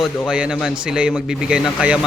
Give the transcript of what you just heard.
O kaya naman sila yung magbibigay ng kayamanan.